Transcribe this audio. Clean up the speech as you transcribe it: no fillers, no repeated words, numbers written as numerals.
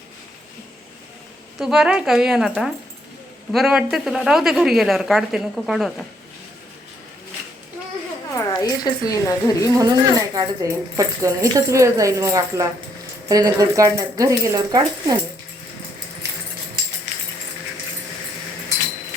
तू बरं आहे का वियान आता? बरं वाटतंय तुला? राहू दे, घरी गेल्यावर काढते, नको काढू आता. यशस्वी ना घरी, म्हणून मी नाही काढते पटकन. इथंच वेळ जाईल मग आपला रेनकोट काढण्यात. घरी गेल्यावर काढते ना मी.